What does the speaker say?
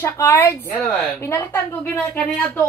Siya cards. Nga naman. Pinalitan ko gina kanina to.